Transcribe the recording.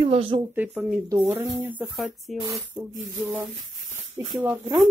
Купила желтые помидоры, мне захотелось, увидела. И килограмм.